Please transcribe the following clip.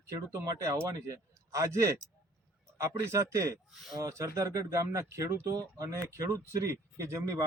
ખેડૂતો માટે આવવાની છે. આજે આપણી સાથે સરદારગઢ ગામના ખેડૂતો અને ખેડૂત શ્રી કે જેમની